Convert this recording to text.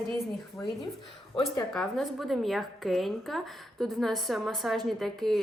Різних видів. Ось така в нас буде м'якенька. Тут в нас масажні такі.